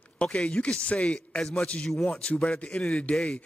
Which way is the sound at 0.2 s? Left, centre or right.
Left.